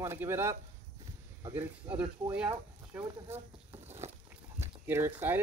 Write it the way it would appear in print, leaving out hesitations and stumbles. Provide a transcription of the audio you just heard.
Want to give it up. I'll get this other toy out, show it to her, get her excited.